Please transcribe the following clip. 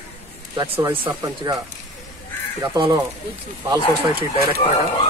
Ex vice సర్పంచ్గా, గతంలో పాల సొసైటీ డైరెక్టర్గా.